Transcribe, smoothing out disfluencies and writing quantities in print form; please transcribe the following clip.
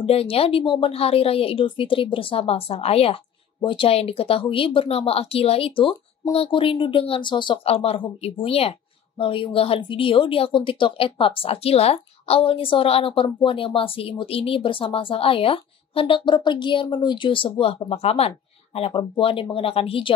Bundanya di momen Hari Raya Idul Fitri bersama sang ayah. Bocah yang diketahui bernama Akila itu mengaku rindu dengan sosok almarhum ibunya. Melalui unggahan video di akun TikTok @papsakila, awalnya seorang anak perempuan yang masih imut ini bersama sang ayah hendak berpergian menuju sebuah pemakaman. Anak perempuan yang mengenakan hijab.